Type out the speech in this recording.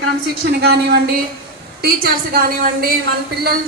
క్రమశిక్షణ కానివ్వండి, టీచర్స్ కానివ్వండి, మన పిల్లలు.